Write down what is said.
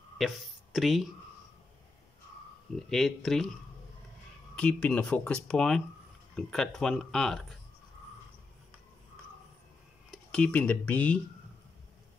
F3, A3, keep in the focus point and cut one arc. Keep in the B.